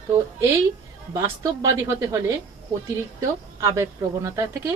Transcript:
তো এই বাস্তববাদী হতে হলে অতিরিক্ত আবেগ প্রবণতা থেকে।